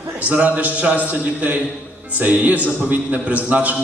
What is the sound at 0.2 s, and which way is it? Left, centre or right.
A man's voice, right.